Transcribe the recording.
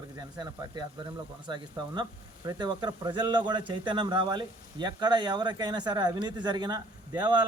Janasena party ఆధ్వర్యంలో కొనసాగిస్తూ ఉన్నాం. ప్రతి ఒక్కరు ప్రజల్లో కూడా చైతన్యం రావాలి. ఎక్కడ ఎవరికైనా సరే అవినీతి జరిగినా దేవాలయ.